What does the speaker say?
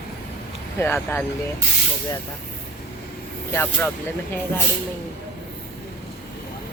आता आणले, बघूया आता क्या प्रॉब्लेम है गाडी में.